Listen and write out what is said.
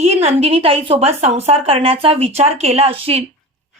नंदिनीताईसोबत संसार करण्याचा विचार केला असशील.